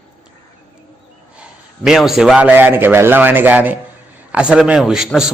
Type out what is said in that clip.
మేము శివాలయానికి వెళ్ళమని కానీ, అసలు మేము విష్ణు